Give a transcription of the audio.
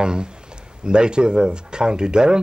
Native of County Durham.